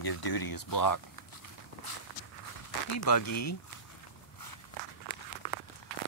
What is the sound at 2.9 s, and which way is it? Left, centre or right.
Speech, left.